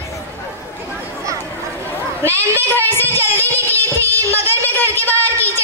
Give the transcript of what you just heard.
Ma'am, मैं घर से जल्दी निकली थी, मगर मैं घर के बाहर कीचड़।